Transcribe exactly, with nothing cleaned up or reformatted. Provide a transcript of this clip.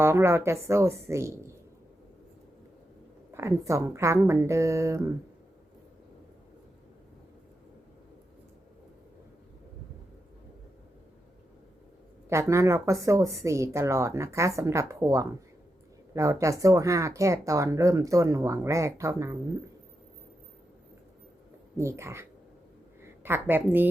องเราจะโซ่สี่ พันสองครั้งเหมือนเดิม จากนั้นเราก็โซ่สี่ตลอดนะคะสำหรับห่วง เราจะโซ่ห้าแค่ตอนเริ่มต้นห่วงแรกเท่านั้น นี่ค่ะ ถักแบบนี้